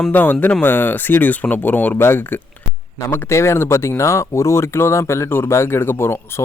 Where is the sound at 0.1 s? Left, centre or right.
Left.